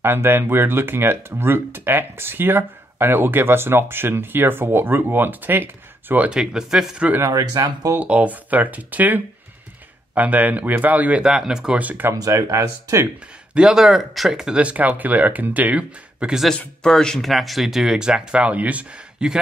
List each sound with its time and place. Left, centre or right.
0.0 s speech: right
6.3 s speech: centre
8.0 s speech: right
11.2 s speech: centre
11.7 s speech: right
12.1 s speech: right
13.6 s speech: centre
14.3 s speech: centre
14.6 s speech: right
16.2 s a man's voice: right
16.8 s speech: centre
17.3 s speech: centre; by 18.9 s right
19.2 s a man's voice: centre